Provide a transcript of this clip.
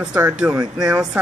Start doing. Now it's time.